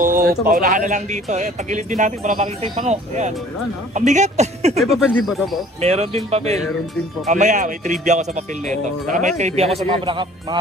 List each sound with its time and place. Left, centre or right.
0.0 s speech: right
4.7 s speech: centre
5.8 s speech: right